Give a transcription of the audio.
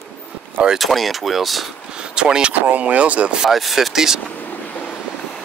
All right, 20-inch wheels. 20-inch chrome wheels, they're the 550s.